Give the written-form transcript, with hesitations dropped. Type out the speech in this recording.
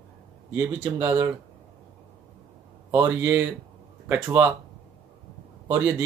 ये भी चमगादड़ और ये कछुआ और ये।